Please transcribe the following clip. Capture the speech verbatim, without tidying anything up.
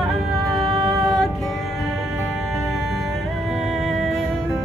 Again.